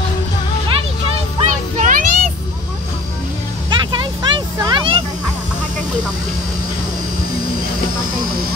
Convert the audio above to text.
Daddy, can we find Sonic? Dad, can we find Sonic? Hai cây 10 đồng.